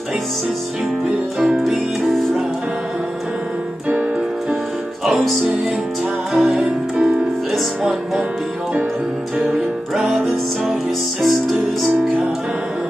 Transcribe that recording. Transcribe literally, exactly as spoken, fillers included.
Places you will be from. Closing time, this one won't be open till your brothers or your sisters come.